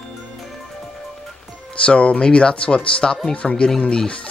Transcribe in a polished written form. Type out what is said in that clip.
So maybe that's what stopped me from getting the